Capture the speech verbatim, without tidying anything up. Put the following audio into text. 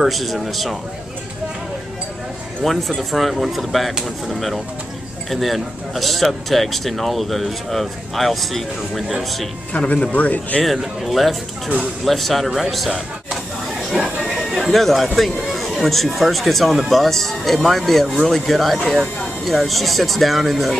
Verses in this song. One for the front, one for the back, one for the middle, and then a subtext in all of those of aisle seat or window seat. Kind of in the bridge. And left to left side or right side. You know, though, I think when she first gets on the bus, it might be a really good idea. You know, she sits down in the